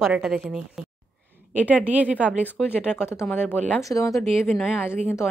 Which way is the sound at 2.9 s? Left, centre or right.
Left.